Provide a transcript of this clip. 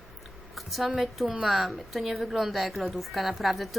Co my tu mamy? To nie wygląda jak lodówka, naprawdę. To